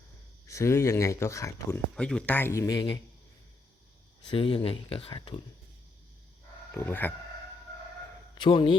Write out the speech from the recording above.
ซื้อยังไงก็ขาดทุน เพราะอยู่ใต้ EMA ไง ซื้อยังไงก็ขาดทุน ถูกไหมครับ ช่วงนี้